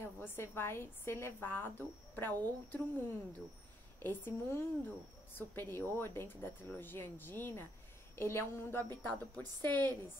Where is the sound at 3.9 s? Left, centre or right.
Left.